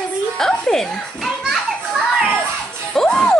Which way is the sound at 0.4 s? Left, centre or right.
Centre.